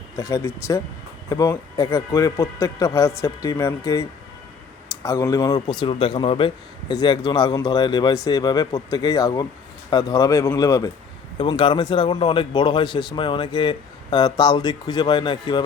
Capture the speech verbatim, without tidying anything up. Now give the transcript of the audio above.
দেখাই দিচ্ছে এবং এক এক করে প্রত্যেকটা ফায়ার সেফটি ম্যানকেই আগুন লিভানোর প্রসিডিউর দেখানো হবে। এই যে একজন আগুন ধরায় লেবাইছে, এভাবে প্রত্যেকেই আগুন ধরাবে এবং লেবাবে। এবং গার্মেন্টসের আগুনটা অনেক বড় হয়, সে সময় অনেকে তাল দিক খুঁজে পায় না কীভাবে।